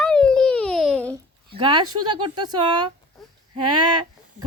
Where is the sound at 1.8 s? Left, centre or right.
Right.